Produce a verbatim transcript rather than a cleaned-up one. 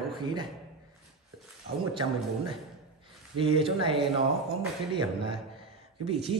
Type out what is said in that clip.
Lỗ khí này, ống một trăm mười bốn này. Vì chỗ này nó có một cái điểm là cái vị trí.